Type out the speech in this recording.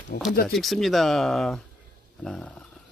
혼자 찍습니다. 하나.